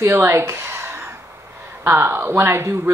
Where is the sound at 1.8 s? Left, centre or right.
Right.